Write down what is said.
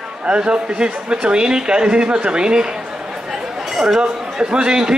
Er sagt, das ist mir zu wenig, gell, das ist mir zu wenig. Er sagt, jetzt muss ich in den